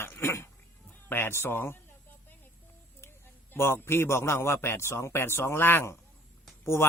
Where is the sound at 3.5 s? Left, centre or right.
Left.